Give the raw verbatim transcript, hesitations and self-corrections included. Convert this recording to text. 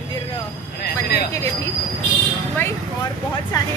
मंदिर मंदिर के लिए भी वही। और बहुत सारे।